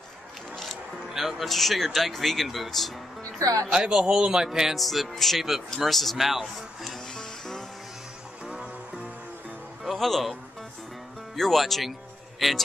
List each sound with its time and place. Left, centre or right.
1.1 s speech: centre
3.7 s speech: centre
4.7 s speech: centre
7.2 s music: centre
8.5 s music: centre
9.8 s speech: centre
11.3 s speech: centre